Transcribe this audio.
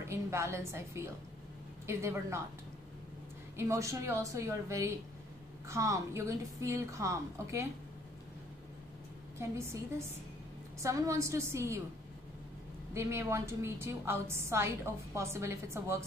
In balance, I feel, if they were not. Emotionally also, you are very calm. You're going to feel calm, okay? Can we see this? Someone wants to see you. They may want to meet you outside of possible if it's a work.